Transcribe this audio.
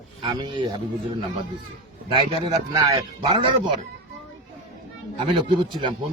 আমি এই হাবিবুজুরের নাম্বার দিচ্ছি। ড্রাইভারের রাত না 12টার পরে আমি লক্ষ্মীপুর ছিলাম, ফোন।